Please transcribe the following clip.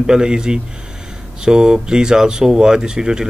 Simple, easy. So please also watch this video till.